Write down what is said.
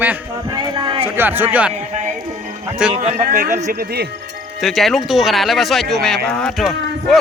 แม่ สุดยอด สุดยอด พักเบรกก่อน พักเบรกก่อน 10 นาที ถืกใจลุงตู่ขนาดเลยว่าซอยจุแม่ ป๊าดโธ่ โอ้